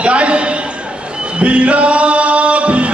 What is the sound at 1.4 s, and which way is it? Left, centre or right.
Music, right.